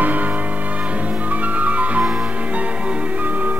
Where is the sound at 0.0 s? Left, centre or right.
Right.